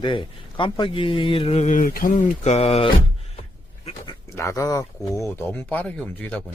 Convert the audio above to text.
깜빡이를 켜놓으니까 나가갖고 너무 빠르게 움직이다 보니까.